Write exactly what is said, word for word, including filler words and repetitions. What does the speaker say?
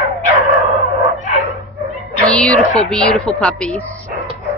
Beautiful, beautiful puppies.